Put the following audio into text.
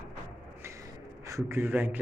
Şu gül rəngli.